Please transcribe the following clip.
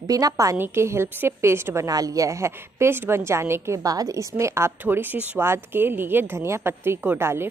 बिना पानी के हेल्प से पेस्ट बना लिया है। पेस्ट बन जाने के बाद इसमें आप थोड़ी सी स्वाद के लिए धनिया पत्ती को डालें।